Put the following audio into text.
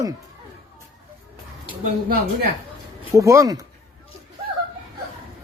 เบิ่งลูกน้องรู้เนี่ย ครูพงษ์